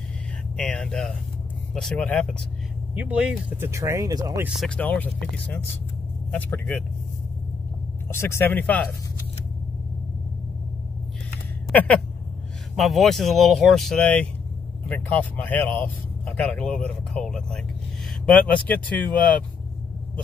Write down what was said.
And let's see what happens. You believe that the train is only $6.50? That's pretty good. Well, $6.75. My voice is a little hoarse today. I've been coughing my head off. I've got a little bit of a cold, I think. But let's get to the